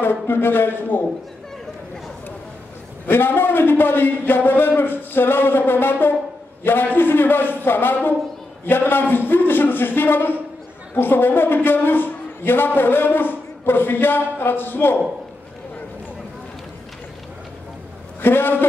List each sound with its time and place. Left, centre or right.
0.0 s a man's voice: left
3.1 s a man's voice: left
18.2 s a man's voice: left